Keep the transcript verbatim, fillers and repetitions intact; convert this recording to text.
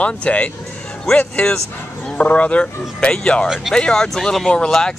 With his brother Bayard. Bayard's a little more relaxed.